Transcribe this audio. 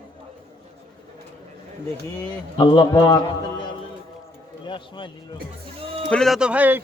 দেখি। আল্লাহ পাক খুলে দাও তো ভাই।